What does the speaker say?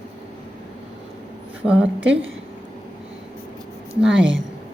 49.